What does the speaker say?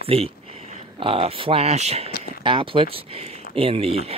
The Flash applets in the